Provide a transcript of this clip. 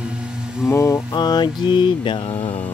Mô A Di Đà.